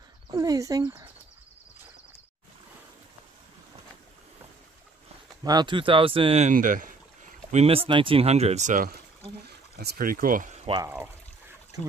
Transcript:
Amazing. Mile 2000. We missed 1900, so that's pretty cool. Wow.